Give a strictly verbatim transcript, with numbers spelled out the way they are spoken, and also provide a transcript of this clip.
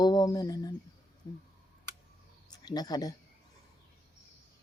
บ่แม่นอันนั้น นะคะเด้อ